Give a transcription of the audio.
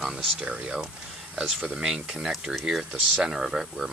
On the stereo. As for the main connector here at the center of it, where